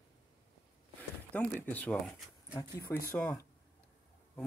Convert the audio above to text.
Então, bem, pessoal, aqui foi só, vamos